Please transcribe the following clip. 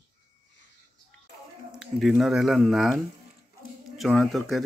Dinner ହେଲା ନାନ୍, ଚଣା ତରକାରୀ।